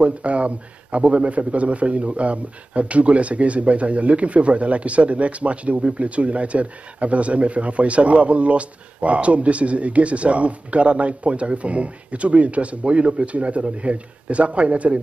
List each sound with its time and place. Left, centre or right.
0.0 s a man's voice: right